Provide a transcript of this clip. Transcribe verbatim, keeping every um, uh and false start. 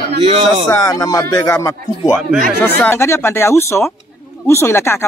Sasa na mabega makubwa. Sasa Angalia pande ya uso, uso inakaa.